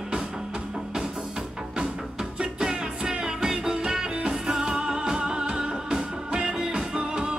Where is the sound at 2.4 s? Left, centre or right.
Right.